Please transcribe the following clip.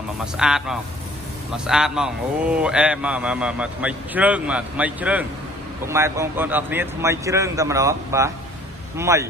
មកស្អាតមក មកស្អាតហ្មងអូអែមកមកមកថ្មីជ្រើងមកថ្មីជ្រើងពុកម៉ែបងប្អូនអរគ្នាថ្មីជ្រើងតែម្ដងបាទថ្មី។